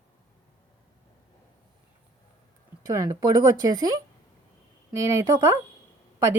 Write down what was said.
చూడండి, పొడుగు వచ్చేసి నేనైతే ఒక 10.